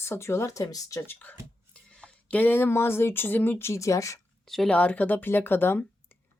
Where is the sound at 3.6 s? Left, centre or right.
Left.